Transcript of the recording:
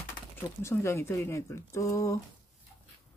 조금 성장이 더린 애들도.